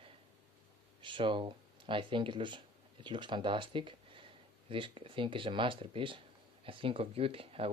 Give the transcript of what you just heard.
So I think it looks fantastic. This thing is a masterpiece, a thing of beauty, I